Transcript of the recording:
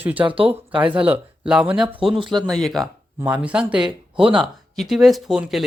विचारतो, काय झालं, लावण्या फोन उचलत नाहीये का? मामी सांगते, हो ना, किती वेळेस फोन केले.